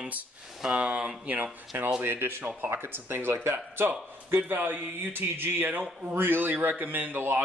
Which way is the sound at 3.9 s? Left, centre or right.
Right.